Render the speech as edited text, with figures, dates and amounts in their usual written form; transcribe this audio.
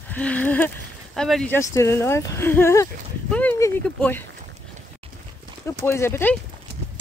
I'm only just still alive. Good boy. Good boy, Zebedee.